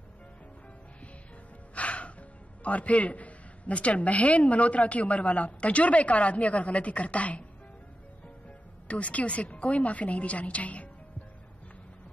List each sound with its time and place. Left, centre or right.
1.8 s speech: left
8.5 s speech: left